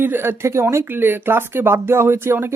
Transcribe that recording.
থেকে অনেক ক্লাসকে বাদ দেওয়া হয়েছে, অনেকে।